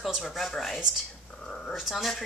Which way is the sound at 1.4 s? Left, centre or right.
Centre.